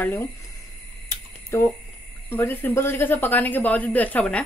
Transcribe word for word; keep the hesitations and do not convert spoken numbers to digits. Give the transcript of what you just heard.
हूँ। तो बहुत ही सिंपल तरीके से पकाने के बावजूद भी अच्छा बना है।